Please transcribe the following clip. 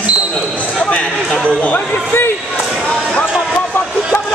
Mat number 1. Move your feet. Pop, pop, pop, pop. Keep coming.